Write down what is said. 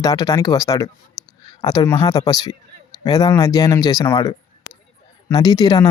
దాటటానికి వస్తాడు. అతడు మహాతపస్వి, వేదాలను అధ్యయనం చేసినవాడు. నదీ తీరాన.